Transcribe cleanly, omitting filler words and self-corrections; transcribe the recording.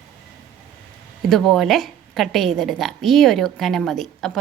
ഇതുപോലെ കട്ട് ചെയ്തെടുക്കാം. ഈ ഒരു കനം മതി. അപ്പോൾ